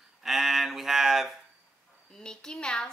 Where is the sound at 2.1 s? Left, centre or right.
Centre.